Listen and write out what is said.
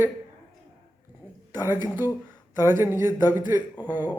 তারা যে নিজের দাবিতে।